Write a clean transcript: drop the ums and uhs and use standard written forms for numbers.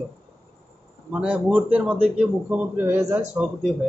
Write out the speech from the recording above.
মানে মুহূর্তের মধ্যে কেউ মুখ্যমন্ত্রী হয়ে যায়, সভাপতি হয়ে।